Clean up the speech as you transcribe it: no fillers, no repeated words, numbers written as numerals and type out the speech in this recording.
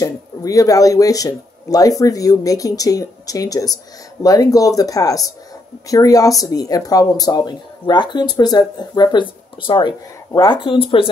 Reevaluation, life review, making changes, letting go of the past, curiosity, and problem solving. Raccoons present